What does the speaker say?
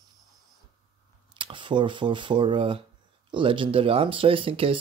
Legendary Arms Racing case.